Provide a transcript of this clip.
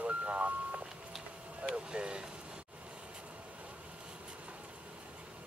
動きます。はい、OK。